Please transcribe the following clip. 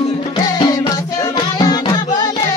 बस्यो माया नबोले।